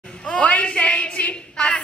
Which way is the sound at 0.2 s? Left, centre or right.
Left.